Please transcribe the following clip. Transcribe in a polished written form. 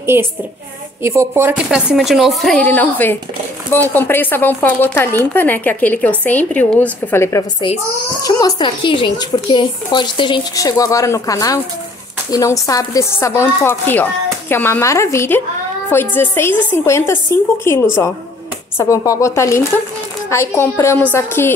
Extra. E vou pôr aqui pra cima de novo pra ele não ver. Bom, comprei o sabão pó Gota Limpa, né? Que é aquele que eu sempre uso, que eu falei pra vocês. Deixa eu mostrar aqui, gente, porque pode ter gente que chegou agora no canal e não sabe desse sabão em pó aqui, ó. Que é uma maravilha. Foi R$16,50, 5 quilos, ó. Sabão pó Gota Limpa. Aí compramos aqui.